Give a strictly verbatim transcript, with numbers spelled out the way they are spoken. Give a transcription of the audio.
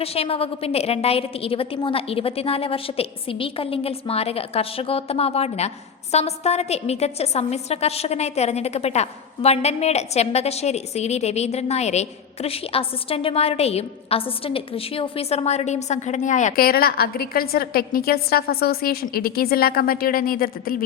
ക്ഷേമ വകുപ്പിന്റെ രണ്ടായിരത്തി ഇരുപത്തിമൂന്ന് ഇരുപത്തിനാല് വർഷത്തെ സിബി കല്ലിങ്കൽ സ്മാരക കർഷകോത്തമ അവാർഡിന് സംസ്ഥാനത്തെ മികച്ച സമ്മിശ്ര കർഷകനായി തെരഞ്ഞെടുക്കപ്പെട്ട വണ്ടൻമേട് ചെമ്പകശ്ശേരി സി ഡി രവീന്ദ്രൻ നായരെ കൃഷി അസിസ്റ്റന്റുമാരുടെയും അസിസ്റ്റന്റ് കൃഷി ഓഫീസർമാരുടെയും സംഘടനയായ Kerala agriculture technical staff association Idukki ജില്ലാ കമ്മിറ്റിയുടെ നേതൃത്വത്തിൽ.